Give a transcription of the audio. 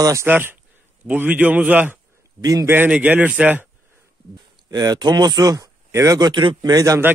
Arkadaşlar, bu videomuza 1000 beğeni gelirse Tomos'u eve götürüp meydanda.